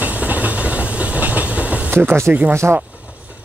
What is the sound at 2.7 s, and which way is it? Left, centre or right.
Speech, right.